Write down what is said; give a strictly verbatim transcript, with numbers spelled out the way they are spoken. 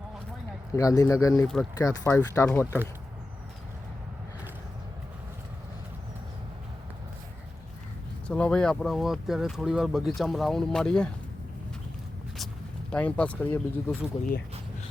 ગાંધીનગરની પ્રખ્યાત five star hotel. ચલો ભાઈ, આપણે હવે અત્યારે થોડી વાર બગીચામાં રાઉન્ડ મારીએ, ટાઈમ પાસ કરીએ, બીજું તો શું કરીએ.